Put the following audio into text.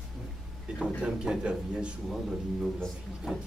Est un thème qui intervient souvent dans l'hymnographie chrétienne.